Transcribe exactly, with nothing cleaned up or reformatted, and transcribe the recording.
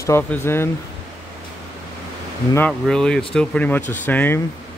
Stuff is in. Not really, it's still pretty much the same.